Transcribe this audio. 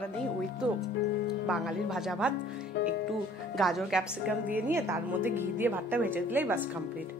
নেই, ওই তো বাঙালির ভাজা ভাত, একটু গাজর ক্যাপসিকাম দিয়ে নিয়ে তার মধ্যে ঘি দিয়ে ভাতটা ভেজে দিলেই বাস কমপ্লিট।